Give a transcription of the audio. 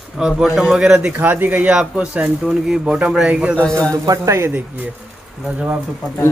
और बॉटम वगैरह दिखा दी गई है आपको, सेंटून की बॉटम रहेगी। और दोस्तों दुपट्टा ये देखिए, लाजवाब दुपट्टा।